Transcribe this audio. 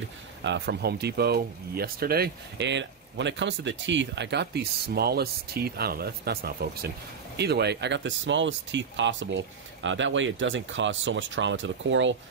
From Home Depot yesterday. And when it comes to the teeth, I got the smallest teeth. I don't know, that's not focusing. Either way, I got the smallest teeth possible. That way it doesn't cause so much trauma to the coral.